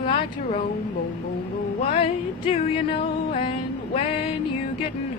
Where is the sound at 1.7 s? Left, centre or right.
Left.